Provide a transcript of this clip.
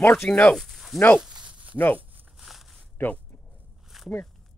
Marcy, no. No. No. Don't. Come here.